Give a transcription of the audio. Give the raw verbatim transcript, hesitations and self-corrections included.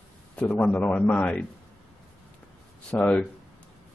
to the one that I made. So.